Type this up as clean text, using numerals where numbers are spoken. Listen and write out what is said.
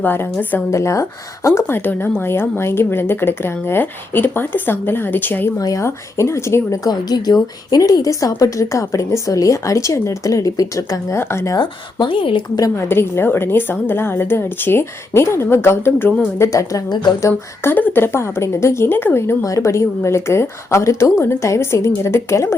வராங்க சவுந்தலா. அங்கே பார்த்தோன்னா மாயா மயங்கி விழுந்து கிடக்குறாங்க. இதை பார்த்து சவுந்தலா அதிர்ச்சியாகி, மாயா என்ன ஆச்சுடி உனக்கு, ஐயோ என்னடி இதை சாப்பிட்டு இருக்கா அப்படின்னு சொல்லி அடிச்சு அந்த இடத்துல எழுப்பிட்டு இருக்காங்க. ஆனால் மாயா எழுப்புற மாதிரி இல்லை. உடனே சவுந்தலா அழுது அடிச்சு நேரா நம்ம கௌதம் ரூமை வந்து தட்டுறாங்க. கௌதம் கதவு திறப்பா அப்படின்னது, எனக்கு வேணும் மறுபடியும் உங்களுக்கு, அவர் தூங்கணும், தயவு செய்துங்கிறது கிளம்பு.